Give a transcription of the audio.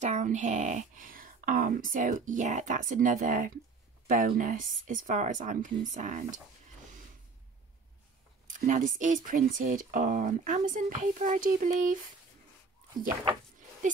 Down here. So yeah, that's another bonus as far as I'm concerned. Now this is printed on Amazon paper, I do believe. Yeah, this